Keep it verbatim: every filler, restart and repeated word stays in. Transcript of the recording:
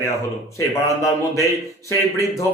দেওয়া হলো। সেই বারান্দার মধ্যেই সেই বৃদ্ধ।